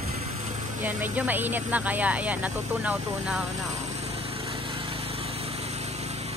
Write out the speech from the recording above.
Yan, medyo mainit na kaya ayan, natutunaw-tunaw na. Oh.